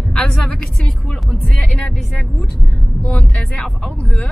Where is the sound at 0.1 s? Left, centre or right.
Centre.